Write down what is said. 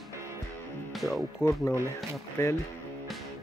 O couro não, né? A pele.